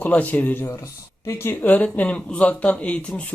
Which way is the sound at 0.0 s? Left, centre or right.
Left.